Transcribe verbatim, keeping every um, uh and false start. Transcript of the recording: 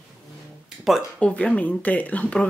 Poi ovviamente lo proverò.